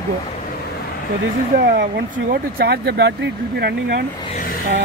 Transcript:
Go. So this is the, once you go to charge the battery, it will be running on.